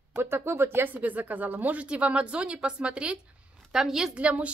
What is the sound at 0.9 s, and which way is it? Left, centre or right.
A woman's voice, right.